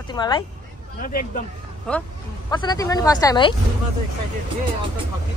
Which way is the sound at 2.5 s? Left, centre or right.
Centre.